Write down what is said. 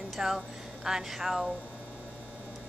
Intel on how.